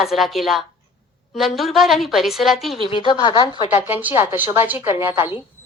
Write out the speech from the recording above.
साजरा केला. नंदुरबार आणि परिसरातील विविध भागांत फटाक्यांची आतषबाजी करण्यात आली.